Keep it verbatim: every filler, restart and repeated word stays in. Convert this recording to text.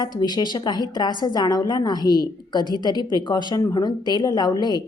विशेष काही त्रास जाणवला नाही. कधीतरी प्रिकॉशन म्हणून तेल लावले.